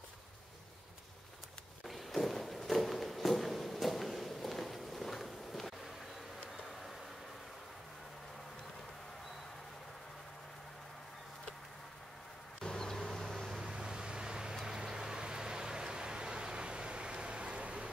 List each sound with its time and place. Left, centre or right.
1.9 s walk: centre
12.5 s vehicle: centre
13.7 s vehicle: right